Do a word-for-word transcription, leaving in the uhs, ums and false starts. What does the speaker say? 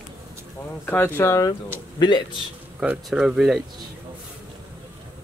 Cultural Village. Cultural Village.